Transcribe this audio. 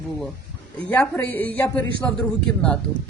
Було. Я перейшла в другу кімнату.